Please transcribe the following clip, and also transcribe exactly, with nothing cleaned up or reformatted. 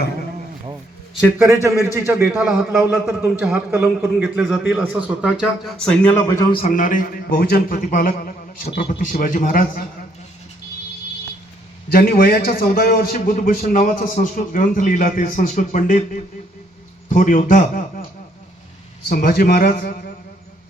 शेतकऱ्याच्या मिरचीच्या देठाला हात लावला तर तुमचे हात कलम करून घेतले जातील, असं स्वतःच्या सैन्याला बजावून सांगणारे बहुजन प्रतिपालक छत्रपती शिवाजी महाराज, ज्यांनी वयाच्या चौदाव्या वर्षी बुधभूषण नावाचा संस्कृत ग्रंथ लिहिला, ते संस्कृत पंडित, थोर योद्धा संभाजी महाराज.